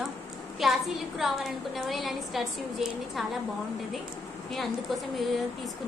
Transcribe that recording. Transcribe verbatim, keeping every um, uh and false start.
Classy look రావాలనుకున్న వాళ్ళు ఇలాంటి studs use చేయండి, చాలా బాగుంటుంది. నేను అందుకోసం తీసుకున్నాను.